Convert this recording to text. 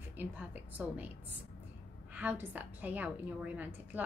in perfect soulmates? How does that play out in your romantic life?